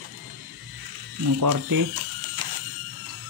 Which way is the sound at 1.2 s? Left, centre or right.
Right.